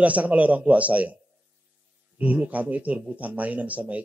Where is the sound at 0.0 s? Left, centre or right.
Right.